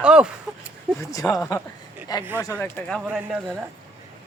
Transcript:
ও বুঝছো, এক বছর একটা কাপড় আইনা দেয় না।